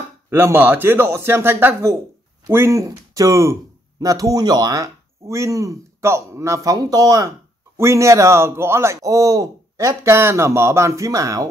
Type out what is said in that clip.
Là mở chế độ xem thanh tác vụ, Win trừ là thu nhỏ, Win cộng là phóng to, Win R gõ lệnh O, SK là mở bàn phím ảo.